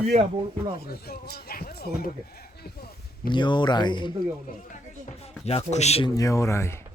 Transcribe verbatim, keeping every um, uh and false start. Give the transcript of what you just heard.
위에 한번 올라가 그랬어. 저 언덕에. 뇨라이. 언덕에 올라가. 야쿠시 뇨라이.